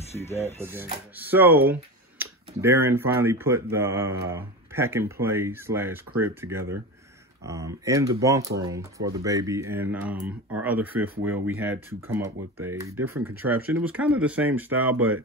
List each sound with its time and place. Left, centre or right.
0.1 s speech: left
0.6 s speech: centre